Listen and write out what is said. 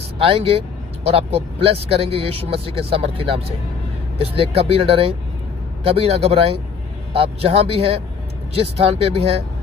आएंगे और आपको ब्लेस करेंगे यीशु मसीह के सामर्थ्य नाम से। इसलिए कभी ना डरें, कभी ना घबराएं। आप जहां भी हैं, जिस स्थान पे भी हैं,